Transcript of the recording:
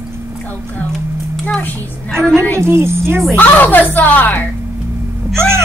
Coco. No, she's not. I remember there being a stairway. All of us are!